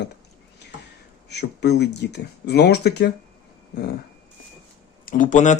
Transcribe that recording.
Щоб пили діти. Знову ж таки, лупанет.